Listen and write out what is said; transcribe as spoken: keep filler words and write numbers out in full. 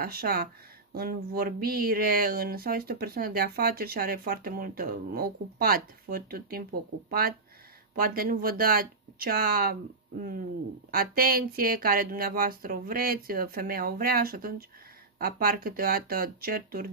Așa, în vorbire, în, sau este o persoană de afaceri și are foarte mult ocupat, tot timpul ocupat. Poate nu vă dă acea m, atenție care dumneavoastră o vreți, femeia o vrea și atunci apar câteodată certuri.